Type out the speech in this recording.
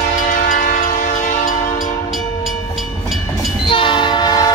(no speech)